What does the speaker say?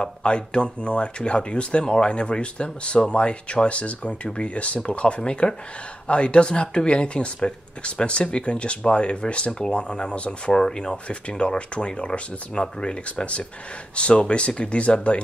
I don't know actually how to use them, or I never use them. So my choice is going to be a simple coffee maker. It doesn't have to be anything expensive. You can just buy a very simple one on Amazon for $15, $20. It's not really expensive. So basically these are the